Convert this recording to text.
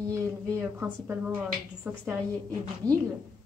Élevé principalement du fox terrier et du beagle.